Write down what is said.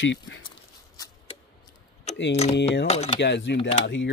Cheap. And I'll let you guys zoomed out here.